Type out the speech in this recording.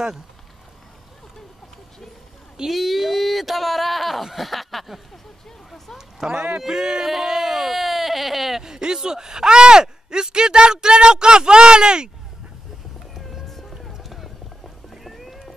Ih, Tamaral! Tá maluco? Primo! Isso! Aê! Isso que dá no treino é o cavalo, hein?